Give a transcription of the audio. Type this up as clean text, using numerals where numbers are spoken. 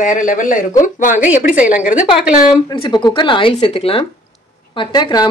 வேற லெவல்ல இருக்கும். வாங்க எப்படி செய்யலாங்கிறது பார்க்கலாம். ஃப்ரெண்ட்ஸ், இப்போ குக்கர்ல ஆயில் சேர்த்துக்கலாம். பட்டை, கிராம்பு.